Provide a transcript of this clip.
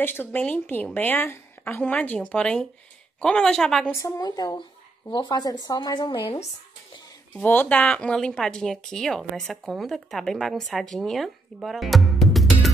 Deixo tudo bem limpinho, bem arrumadinho. Porém, como ela já bagunça muito, eu vou fazendo só mais ou menos. Vou dar uma limpadinha aqui, ó, nessa cômoda, que tá bem bagunçadinha. E bora lá.